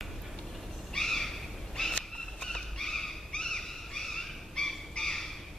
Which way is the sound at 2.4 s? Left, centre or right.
Centre.